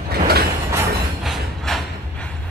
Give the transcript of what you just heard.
(no speech)